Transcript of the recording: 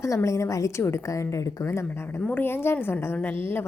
അപ്പോൾ നമ്മളിങ്ങനെ വലിച്ചു കൊടുക്കാണ്ട് എടുക്കുമ്പോൾ നമ്മുടെ അവിടെ മുറിയാൻ ചാൻസ് ഉണ്ട്. അതുകൊണ്ട് നല്ല.